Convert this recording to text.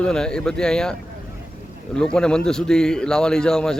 છે ને એ બધી અહીંયા લોકોને મંદિર સુધી લાવવા લઈ જવામાં છે.